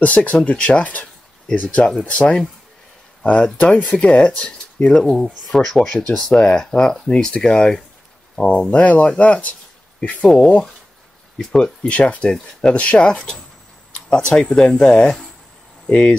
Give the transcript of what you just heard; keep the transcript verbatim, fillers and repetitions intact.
The six hundred shaft is exactly the same. Uh, don't forget your little thrush washer just there. That needs to go on there like that before you put your shaft in. Now the shaft, that tapered end there, is